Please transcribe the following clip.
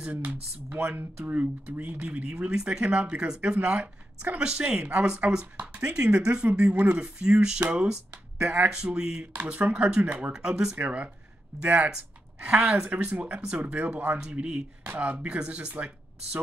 Seasons 1 through 3 DVD release that came out, because if not, it's kind of a shame. I was thinking that this would be one of the few shows that actually was from Cartoon Network of this era that has every single episode available on DVD, because it's just like so